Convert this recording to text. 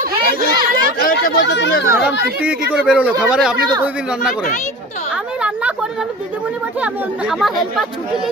Madam, টিকটিকি কি করে বেরোলো খাবারে? আপনি তো প্রতিদিন রান্না করেন। আমি রান্না করি না, আমি দিদিমণি বলছি, আমি আমার হেল্পার ছুটি।